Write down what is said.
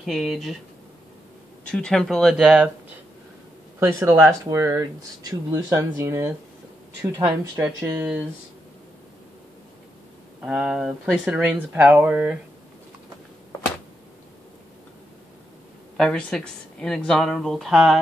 Cage, 2 Temporal Adept, Place of the Last Words, 2 Blue Sun Zenith, 2 Time Stretches, Place of the Reins of Power, 5 or 6 Inexorable.